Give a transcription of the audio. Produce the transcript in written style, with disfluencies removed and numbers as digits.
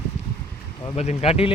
હવે બધીને કાઢી.